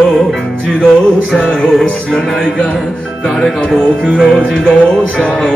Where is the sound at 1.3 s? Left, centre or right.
Left.